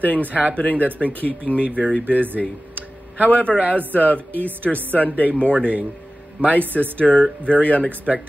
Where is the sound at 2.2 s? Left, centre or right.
Right.